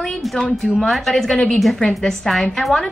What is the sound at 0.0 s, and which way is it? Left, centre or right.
A woman's voice, centre.